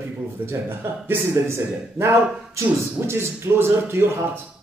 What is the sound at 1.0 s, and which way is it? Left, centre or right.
A man's voice, right.